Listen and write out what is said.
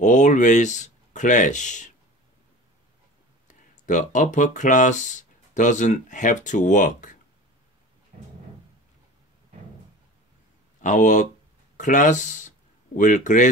Always clash. The upper class doesn't have to work. Our class will